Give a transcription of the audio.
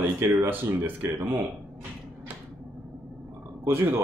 でいけるらしいんですけれども、50度。